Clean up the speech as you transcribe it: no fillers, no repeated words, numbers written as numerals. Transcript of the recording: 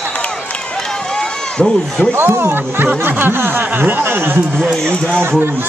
That was Blake Turner on the carry. He drives his way down for a